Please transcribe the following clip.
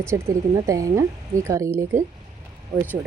അരച്ചെടുത്തിരിക്കുന്ന തേങ്ങ ഈ കറിയിലേക്ക് ഒഴിച്ചു കൊടുക്കാം.